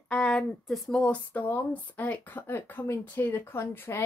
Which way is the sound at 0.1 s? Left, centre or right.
Centre.